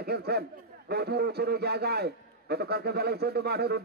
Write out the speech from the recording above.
খেলছেন, মধু রয়েছেন ওই জায়গায়। গতকালকে বেলাইছেন মাঠের।